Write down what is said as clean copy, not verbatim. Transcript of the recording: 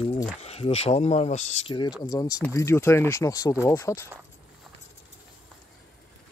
So, wir schauen mal, was das Gerät ansonsten videotechnisch noch so drauf hat.